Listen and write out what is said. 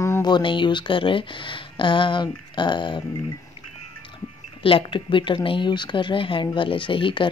वो नहीं यूज़ कर रहे, इलेक्ट्रिक बीटर नहीं यूज़ कर रहे, हैंड वाले से ही कर।